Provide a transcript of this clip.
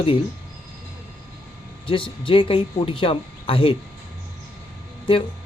मधील जे जे काही पोटखिशा आहेत ते.